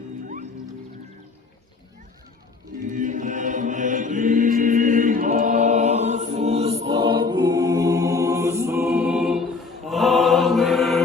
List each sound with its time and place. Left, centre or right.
2.8 s mantra: right; by 11.0 s centre